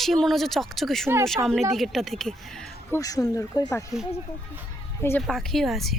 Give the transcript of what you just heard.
মনে হচ্ছে চকচকে সুন্দর সামনের দিকেরটা থেকে, খুব সুন্দর। কই পাখি? এই যে পাখিও আছে।